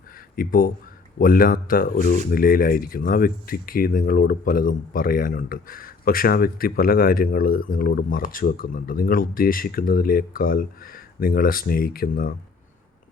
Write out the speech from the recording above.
ഇപ്പോൾ വല്ലാത്ത ഒരു നിലയിലായിരിക്കുന്നു. ആ വ്യക്തിക്ക് നിങ്ങളോട് പലതും പറയാനുണ്ട്. പക്ഷേ ആ വ്യക്തി പല കാര്യങ്ങൾ നിങ്ങളോട് മറച്ചു വെക്കുന്നുണ്ട്. നിങ്ങൾ ഉദ്ദേശിക്കുന്നതിനേക്കാൾ നിങ്ങളെ സ്നേഹിക്കുന്ന,